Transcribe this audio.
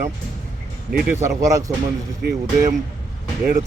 నీటి సరఫరాకు సంబంధించి ఉదయం 7.